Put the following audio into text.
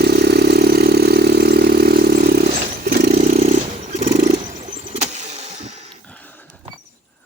(no speech)